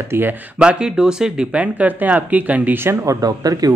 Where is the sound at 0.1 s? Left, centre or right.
Right.